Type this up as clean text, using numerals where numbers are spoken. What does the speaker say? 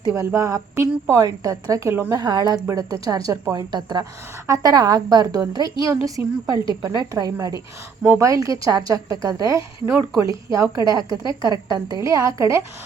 ಹಾಕ್ತೀವಲ್ವ, ಆ pin point ಹತ್ರ ಕೆಲವೊಮ್ಮೆ ಹಾಳಾಗಿಬಿಡುತ್ತೆ, ಚಾರ್ಜರ್ ಪಾಯಿಂಟ್ ಹತ್ರ. ಆ ಥರ ಆಗಬಾರ್ದು ಅಂದರೆ ಈ ಒಂದು ಸಿಂಪಲ್ ಟಿಪ್ಪನ್ನು ಟ್ರೈ ಮಾಡಿ. ಮೊಬೈಲ್ಗೆ ಚಾರ್ಜ್ ಹಾಕಬೇಕಾದ್ರೆ ನೋಡ್ಕೊಳ್ಳಿ ಯಾವ ಕಡೆ ಹಾಕಿದ್ರೆ ಕರೆಕ್ಟ್ ಅಂತೇಳಿ ಆ ಕಡೆ.